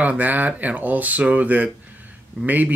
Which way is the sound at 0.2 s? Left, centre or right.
Right.